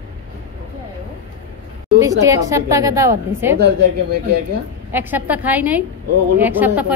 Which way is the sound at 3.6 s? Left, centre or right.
Right.